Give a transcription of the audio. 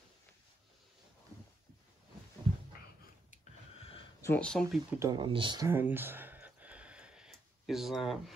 So what some people don't understand is that